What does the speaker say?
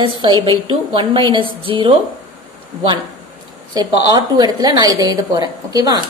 5 by 2, 1 minus 0, 1. So இப்போ R2 இடத்துல நான் இதை எழுத போறேன், ஓகேவா?